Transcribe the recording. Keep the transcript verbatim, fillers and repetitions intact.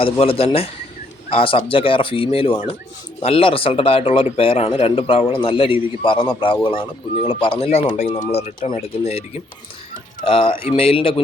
അതുപോലെ തന്നെ ആ സബ്ജ കെയർ ഫീമെയിലുമാണ്. നല്ല റിസൾട്ടഡ് ആയിട്ടുള്ളൊരു പെയറാണ്. രണ്ട് പ്രാവുകളും നല്ല രീതിക്ക് പറന്ന പ്രാവുകളാണ്. കുഞ്ഞുങ്ങൾ പറന്നില്ല എന്നുണ്ടെങ്കിൽ നമ്മൾ റിട്ടേൺ എടുക്കുന്നതായിരിക്കും. ഈ മെയിലിന്റെ.